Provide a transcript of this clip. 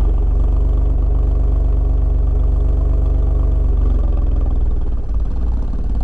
(no speech)